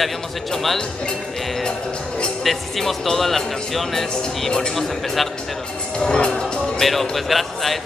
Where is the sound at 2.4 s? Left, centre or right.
Centre.